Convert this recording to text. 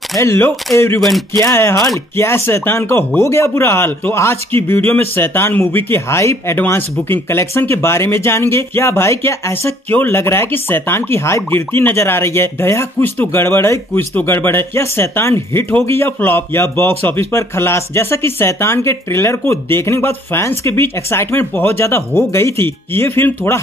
Hello everyone, क्या है हाल, क्या शैतान का हो गया बुरा हाल। तो आज की वीडियो में शैतान मूवी की hype, advance booking collection के बारे में जानेंगे। क्या भाई, क्या ऐसा क्यों लग रहा है कि शैतान की हाइप गिरती नजर आ रही है? दया कुछ तो गड़बड़ है, कुछ तो गड़बड़ है। क्या शैतान हिट होगी या फ्लॉप या बॉक्स ऑफिस पर खलास? जैसा कि शैतान के ट्रेलर को देखने के बाद फैंस के बीच एक्साइटमेंट बहुत ज्यादा हो गई थी कि ये फिल्म थोड़ा